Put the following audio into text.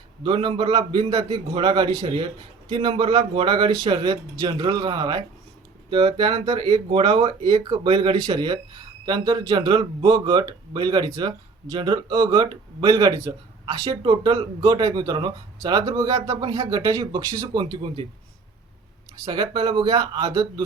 2 नंबरला बिनदाती घोडागाडी शर्यत, 3 नंबरला घोडागाडी शर्यत जनरल राहणार आहे. तर त्यानंतर एक घोडा व एक बैलगाडी शर्यत, त्यानंतर जनरल ब गट बैलगाडीचं, जनरल अ गट बैलगाडीचं, असे टोटल गट आहेत मित्रांनो. चला तर बघूया आता आपण ह्या गटाची बक्षिसं कोणती कोणती आहेत. सगळ्यात पहिला बघूया आदत.